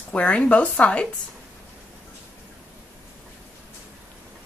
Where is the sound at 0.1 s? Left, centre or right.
Centre.